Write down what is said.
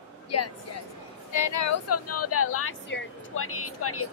Yes. And I also know that last year, 2020.